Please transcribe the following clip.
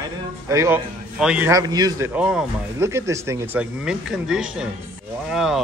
Oh, you haven't used it. Oh my, look at this thing. It's like mint condition. Wow.